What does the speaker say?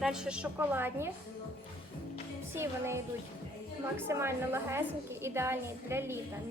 Далі шоколадні. Всі вони йдуть максимально легесенькі, ідеальні для літа.